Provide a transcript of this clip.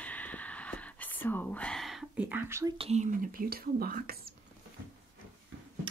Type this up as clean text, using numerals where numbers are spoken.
So it actually came in a beautiful box.